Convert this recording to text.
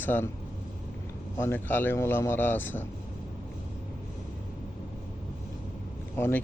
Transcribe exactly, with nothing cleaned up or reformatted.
অনেক আলেম ওলামারা আছে, অনেক।